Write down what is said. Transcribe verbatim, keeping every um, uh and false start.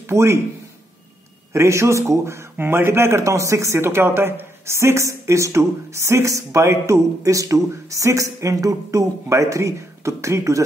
पूरी रेशियोज को मल्टीप्लाई करता हूं सिक्स से, तो क्या होता है six is to six by two is to six into two by three, तो थ्री टू।